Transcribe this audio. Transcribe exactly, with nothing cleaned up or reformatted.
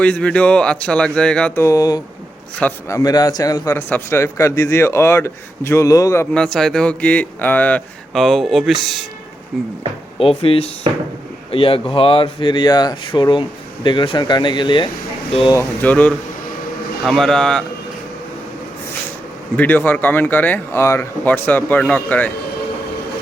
इस वीडियो अच्छा लग जाएगा तो सब मेरा चैनल पर सब्सक्राइब कर दीजिए। और जो लोग अपना चाहते हो कि ऑफिस ऑफिस या घर फिर या शोरूम डेकोरेशन करने के लिए, तो ज़रूर हमारा वीडियो पर कमेंट करें और व्हाट्सएप पर नॉक करें।